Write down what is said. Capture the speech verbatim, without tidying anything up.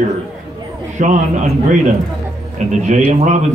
Sean Andrada and the J M. Robinson.